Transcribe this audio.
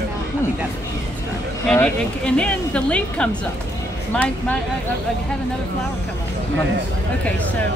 I think that's what she's describing. And then the leaf comes up. I had another flower come up. Nice. Okay, so.